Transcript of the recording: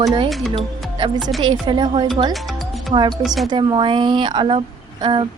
দিলোঁ। তাৰপিছতে এইফালে হৈ গ'ল। হোৱাৰ পিছতে মই অলপ।